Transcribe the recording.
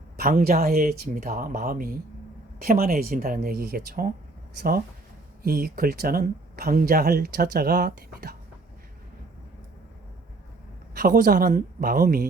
방자해집니다. 마음이 태만해진다는 얘기겠죠. 그래서 이 글자는 방자할 자자가 됩니다. 하고자 하는 마음이